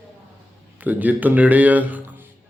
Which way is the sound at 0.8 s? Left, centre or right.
Right.